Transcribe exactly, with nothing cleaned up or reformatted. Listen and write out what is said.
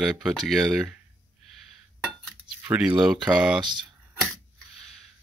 I put together. It's pretty low cost.